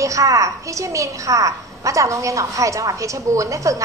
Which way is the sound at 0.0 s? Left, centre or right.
Right.